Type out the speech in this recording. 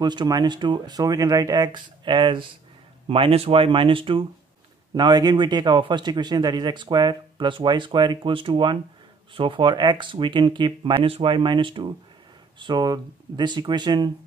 Equals to minus 2. So we can write x as minus y minus 2. Now again we take our first equation, that is x square plus y square equals to 1. So for x we can keep minus y minus 2. So this equation